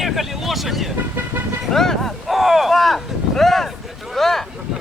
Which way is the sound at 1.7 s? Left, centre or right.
Centre.